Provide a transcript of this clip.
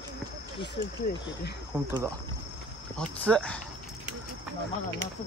椅子増えてる。本当だ。暑い。まだ夏。